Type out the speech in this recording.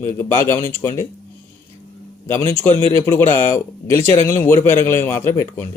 మీరు బాగా గమనించుకోండి. గమనించుకొని మీరు ఎప్పుడు కూడా గెలిచే రంగులను ఓడిపోయే రంగులను మాత్రమే పెట్టుకోండి.